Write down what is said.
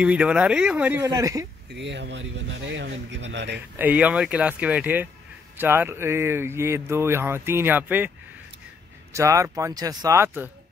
Video बना रही है, हमारी बना रही है, ये हमारी बना रहे हैं, हम इनकी बना रहे हैं। ये हमारे क्लास के बैठे हैं चार, ये दो यहाँ, तीन यहाँ पे, 4 5 6 7।